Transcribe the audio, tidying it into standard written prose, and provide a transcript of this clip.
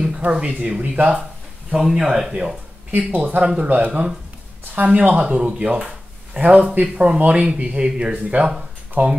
Encourage, 우리가 격려할 때요. People, 사람들로 하여금 참여하도록이요. Healthy promoting behaviors니까요.